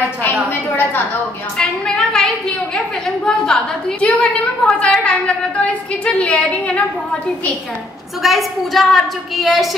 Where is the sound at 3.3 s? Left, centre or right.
Centre.